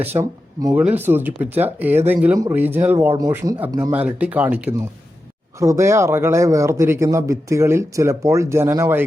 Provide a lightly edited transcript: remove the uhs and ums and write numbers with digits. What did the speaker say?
മുകളിൽ സൂചിപ്പിച്ച ഏതെങ്കിലും റീജിയണൽ വാൾ മോഷൻ അബ്നോർമാലിറ്റി കാണിക്കുന്നു. ഹൃദയ അറകളെ വേർതിരിക്കുന്ന ഭിത്തികളിൽ ചിലപ്പോൾ ജനന.